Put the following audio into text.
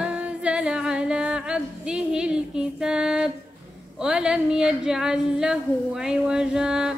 أنزل على عبده الكتاب ولم يجعل له عوجا.